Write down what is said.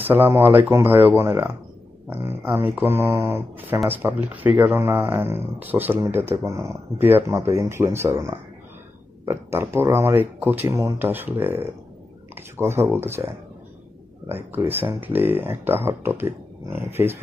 আসসালামু আলাইকুম ভাই ও বোনেরা। আমি কোনো ফেমাস পাবলিক ফিগারও না অ্যান্ড সোশ্যাল মিডিয়াতে কোনো বিরাট মাপের ইনফ্লুয়েন্সারও না, বাট তারপর আমার এই কচি মনটা আসলে কিছু কথা বলতে চায়। লাইক রিসেন্টলি একটা হট টপিক নিয়ে ফেসবুক।